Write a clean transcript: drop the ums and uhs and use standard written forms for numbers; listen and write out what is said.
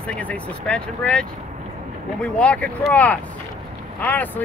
Thing is a suspension bridge. When we walk across, honestly,